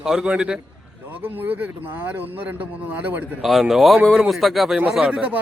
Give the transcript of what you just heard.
അവർക്ക് വേണ്ടിട്ട്. ലോകം മുഴുവൻ കിട്ടും. 4 1 2 3 4 പാടിത്തരാം. ആ, ലോകം മുഴുവൻ മുസ്തക്ക ഫേമസ് ആവട്ടെ.